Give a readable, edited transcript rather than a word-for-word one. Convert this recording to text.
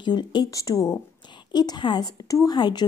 H2O. It has two hydrogen.